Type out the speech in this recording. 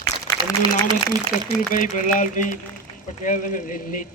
એમનું નામ હતું ચતુરભાઈ બલાલભાઈ પટેલ. તમે.